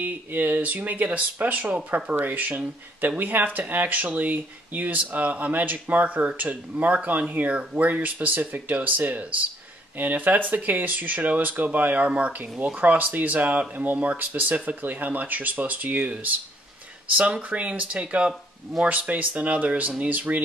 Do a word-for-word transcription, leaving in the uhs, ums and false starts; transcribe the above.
Is you may get a special preparation that we have to actually use a, a magic marker to mark on here where your specific dose is. And if that's the case, you should always go by our marking. We'll cross these out and we'll mark specifically how much you're supposed to use. Some creams take up more space than others, and these readings